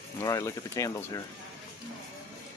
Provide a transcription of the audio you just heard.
All right, look at the candles here.